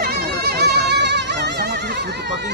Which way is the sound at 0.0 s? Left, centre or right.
Right.